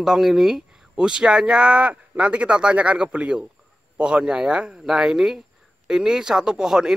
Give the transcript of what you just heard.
Tong ini usianya nanti kita tanyakan ke beliau pohonnya ya. Nah, ini satu pohon.